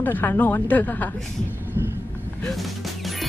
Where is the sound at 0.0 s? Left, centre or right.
Left.